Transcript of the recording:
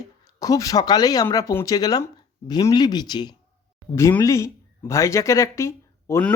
খুব সকালেই আমরা পৌঁছে গেলাম ভীমলি বিচে। ভীমলি ভাইজাকের একটি অন্য।